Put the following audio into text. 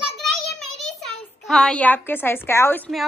लग रहा है ये मेरी साइज का। हाँ ये आपके साइज का है। आओ इसमें।